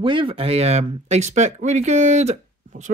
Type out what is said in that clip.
With a spec, really good. What's